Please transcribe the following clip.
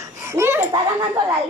Liz, está ganando la.